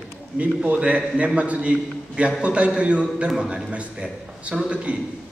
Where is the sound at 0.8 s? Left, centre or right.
Right.